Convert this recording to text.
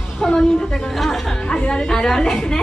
この人数ということはあるあるです。あるあるですね。